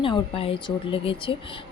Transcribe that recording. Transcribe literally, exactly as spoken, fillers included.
ওর পায়ে চোট লেগেছে।